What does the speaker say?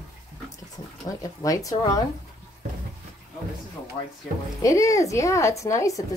Get some, if lights are on. Oh, this is a wide stairway. It is, yeah. It's nice that the